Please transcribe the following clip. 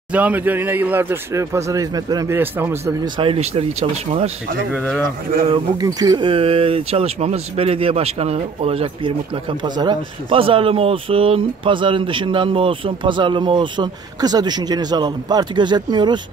Devam ediyor. Yine yıllardır pazara hizmet veren bir esnafımızla biz hayırlı işler, iyi çalışmalar. Teşekkür ederim. Bugünkü çalışmamız belediye başkanı olacak bir mutlaka pazara. Pazarlı mı olsun, pazarın dışından mı olsun, pazarlı mı olsun? Kısa düşüncenizi alalım. Parti gözetmiyoruz.